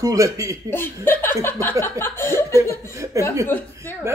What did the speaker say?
Kool-Aid. That's the syrup.